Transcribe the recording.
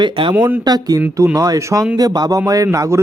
এমনটা কিন্তু নয়। সঙ্গে বাবা মায়ের নাগরিক।